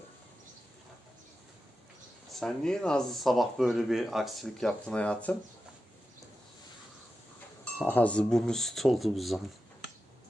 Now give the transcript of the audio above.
Sen niye Nazlı sabah böyle bir aksilik yaptın hayatım? Ağzı burnu süt oldu buzağın.